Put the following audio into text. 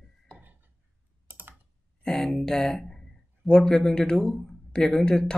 And what we are going to do, we are going to